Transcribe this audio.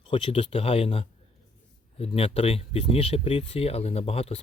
Хоч і достигає на дня 3 пізніше пріції, але набагато.